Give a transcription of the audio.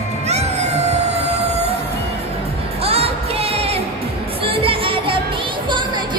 Oke, sudah ada Mingfeng dan